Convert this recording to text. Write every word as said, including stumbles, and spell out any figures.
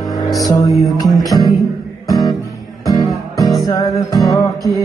So you can keep me inside the pocket.